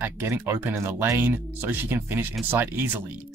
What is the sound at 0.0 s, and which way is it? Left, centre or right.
Speech, right.